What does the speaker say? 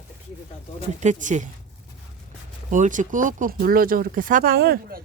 됐지. 옳지. 꾹꾹 눌러줘. 이렇게 사방을.